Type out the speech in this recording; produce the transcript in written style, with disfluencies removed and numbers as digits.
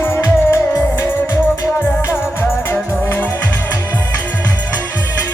રે પોકરણ ગઢનો.